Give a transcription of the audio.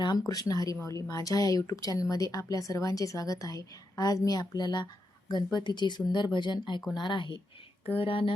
रामकृष्ण हरिमाऊली. माझ्या या यूट्यूब चॅनलमध्ये आपल्या सर्वांचे स्वागत आहे. आज मी आपल्याला गणपतीचे सुंदर भजन ऐकवणार आहे. करा.